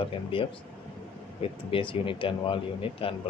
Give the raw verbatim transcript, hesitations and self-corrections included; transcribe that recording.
M D Fs with base unit and wall unit and.